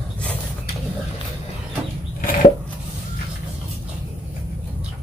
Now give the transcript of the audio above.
(no speech)